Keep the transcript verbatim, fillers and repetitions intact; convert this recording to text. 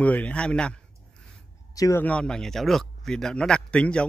mười đến hai mươi năm chưa ngon bằng nhà cháu được, vì nó đặc tính giống.